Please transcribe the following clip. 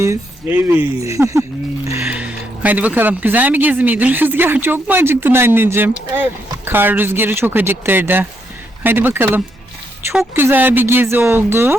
Evet. Hadi bakalım. Güzel bir gezi miydi? Rüzgar, çok mu acıktın anneciğim? Evet. Kar rüzgarı çok acıktırdı. Hadi bakalım. Çok güzel bir gezi oldu.